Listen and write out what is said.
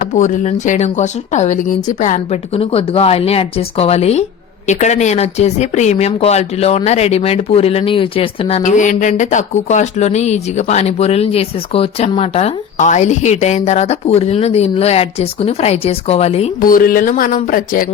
పూరీలను చేయడం కోసం స్టవ్ వెలిగించి ప్యాన్ పెట్టుకుని కొద్దిగా ఆయిల్ ని యాడ్ చేసుకోవాలి. ఇక్కడ నేను వచ్చేసి ప్రీమియం క్వాలిటీలో ఉన్న రెడీమేడ్ పూరీలను యూజ్ చేస్తున్నాను. ఇవి ఏంటంటే తక్కువ కాస్ట్ లోనే ఈజీగా పానీపూరీలను చేసేసుకోవచ్చు అనమాట. ఆయిల్ హీట్ అయిన తర్వాత పూరీలను దీనిలో యాడ్ చేసుకుని ఫ్రై చేసుకోవాలి. పూరీలను మనం ప్రత్యేకంగా